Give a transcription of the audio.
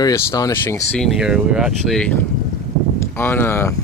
Very astonishing scene here. We're actually on a